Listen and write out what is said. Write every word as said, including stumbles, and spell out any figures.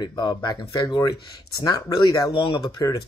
Uh, back in February. It's not really that long of a period of